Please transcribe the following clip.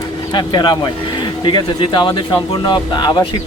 হ্যাঁ, প্যারাময়, ঠিক আছে। যেহেতু আমাদের সম্পূর্ণ আবাসিক।